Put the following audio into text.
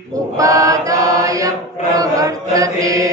उपादाय प्रवर्तते।